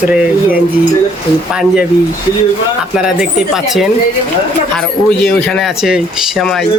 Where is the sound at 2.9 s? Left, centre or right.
Centre.